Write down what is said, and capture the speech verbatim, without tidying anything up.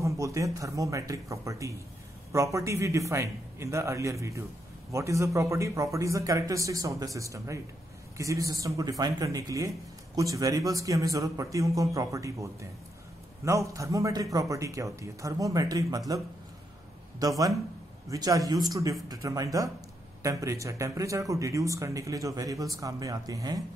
हम बोलते हैं thermometric property. Property we define in the earlier video. What is the property? Property is the characteristics of the system, right? किसी भी system को define करने के लिए कुछ वेरिएबल्स की हमें जरूरत पड़ती है, उनको हम प्रॉपर्टी बोलते हैं। Now thermometric property क्या होती है? थर्मोमेट्रिक मतलब the one which are used to determine the temperature. Temperature को डिड्यूस करने के लिए जो वेरिएबल्स काम में आते हैं।